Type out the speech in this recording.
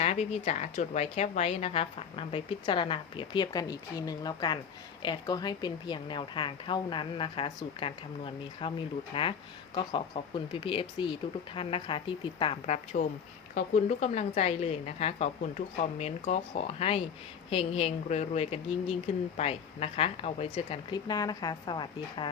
พี่ๆจ๋าจดไว้แคปไว้นะคะ ฝากนำไปพิจารณาเปรียบเทียบกันอีกทีนึงแล้วกัน แอดก็ให้เป็นเพียงแนวทางเท่านั้นนะคะ สูตรการคำนวณมีเข้ามีหลุดนะ ก็ขอขอบคุณพี่ๆ FC ทุกๆท่านนะคะ ที่ติดตามรับชม ขอบคุณทุกกำลังใจเลยนะคะ ขอบคุณทุกคอมเมนต์ก็ขอให้เฮงเฮงรวยๆ กันยิ่งยิ่งขึ้นไปนะคะ เอาไว้เจอกันคลิปหน้านะคะ สวัสดีค่ะ